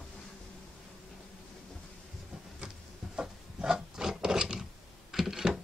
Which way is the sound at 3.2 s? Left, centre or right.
Centre.